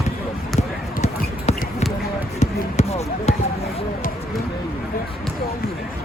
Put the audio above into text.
Bu sene bir alacak, seneye de şeye girecek.